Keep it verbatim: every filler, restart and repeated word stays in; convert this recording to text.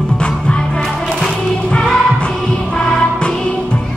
I'd rather be happy, happy.